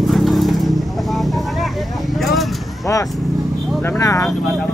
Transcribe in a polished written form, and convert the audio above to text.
Boss, alam na ha.